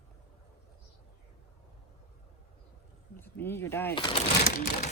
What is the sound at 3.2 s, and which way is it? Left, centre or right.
Speech, centre.